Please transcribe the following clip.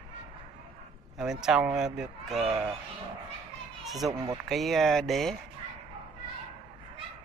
Ở bên trong được sử dụng một cái đế.